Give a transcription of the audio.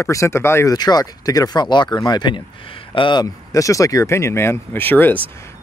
the value of the truck to get a front locker, in my opinion. That's just like your opinion, man. It sure is.